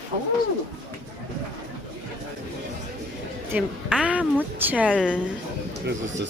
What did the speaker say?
Oh. Dem Muschel. Das ist das.